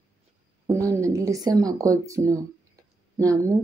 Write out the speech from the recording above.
Unaona, nilisema God's no. Na Mungu.